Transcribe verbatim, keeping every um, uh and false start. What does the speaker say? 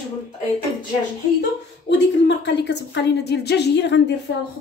يطيب الدجاج نحيدو، وديك المرقه اللي كتبقى لينا ديال الدجاج هي اللي غندير فيها.